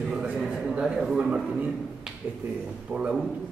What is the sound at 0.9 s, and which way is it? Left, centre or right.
Speech, centre.